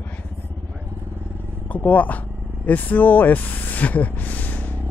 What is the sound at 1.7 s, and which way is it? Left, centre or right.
Speech, left.